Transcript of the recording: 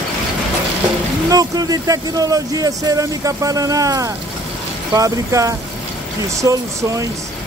Núcleo de Tecnologia Cerâmica Paraná, fábrica de soluções.